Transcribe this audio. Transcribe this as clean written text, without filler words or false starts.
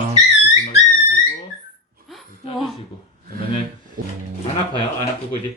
두툼하게 눌러주시고 짜주시고 그러면은 안 아파요. 안 아프고 이제.